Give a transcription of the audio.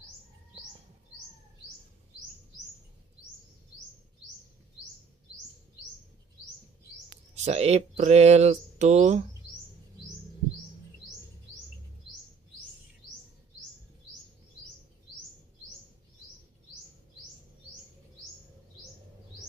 Sa April 2.